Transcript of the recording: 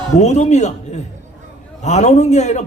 못 옵니다. 예. 안 오는 게 아니라.